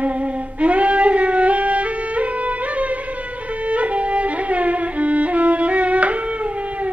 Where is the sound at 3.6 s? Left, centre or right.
Right.